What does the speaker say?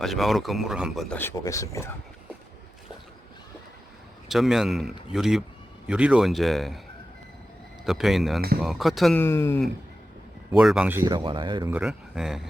마지막으로 건물을 한번 다시 보겠습니다. 전면 유리로 이제 덮여 있는 커튼 월 방식이라고 하나요? 이런 거를. 예.